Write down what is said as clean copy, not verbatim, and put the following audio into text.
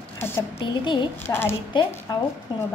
આ ચપટી લીધી તો આ રીતે આવો ખૂણો.